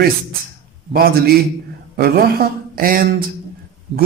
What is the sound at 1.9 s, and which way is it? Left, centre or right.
Speech, right.